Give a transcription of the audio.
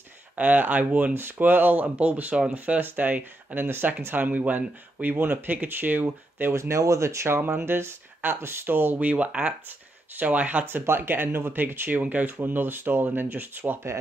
I won Squirtle and Bulbasaur on the first day, and then the second time we went, we won a Pikachu. There was no other Charmanders at the stall we were at, so I had to get another Pikachu and go to another stall and then just swap it.